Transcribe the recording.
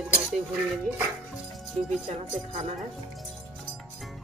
वैसे ही भून लेंगे क्योंकि चना से खाना है।